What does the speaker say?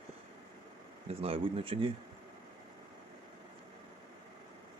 Не знаю, видно чи ні.